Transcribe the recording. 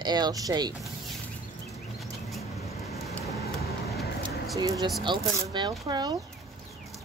L shape. So you just open the Velcro.